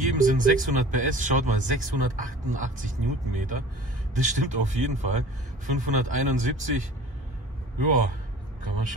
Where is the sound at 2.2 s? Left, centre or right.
Right.